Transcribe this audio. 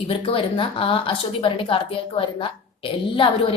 ഇവർക്ക് വരുന്ന ആ അശ്വതി ഭരണി കാർത്തികക്ക് വരുന്ന എല്ലാവരും ഒരേ.